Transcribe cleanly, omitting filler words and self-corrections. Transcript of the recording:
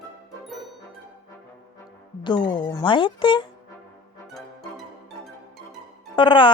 Думайте.